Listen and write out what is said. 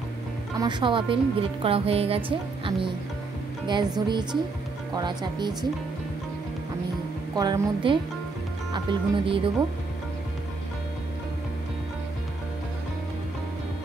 আমার সব apple great করা হয়ে গেছে। আমি গ্যাস ধরিয়েছি, কড়া চাপিয়েছি। আমি কড়ার মধ্যে আপেলগুলো দিয়ে দেবো।